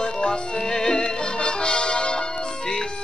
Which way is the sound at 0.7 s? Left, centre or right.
Centre.